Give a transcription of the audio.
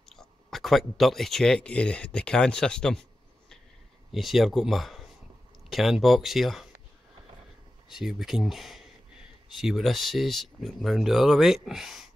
A quick dirty check of the can system. You see I've got my can box here. See if we can see what this is. Round the other way.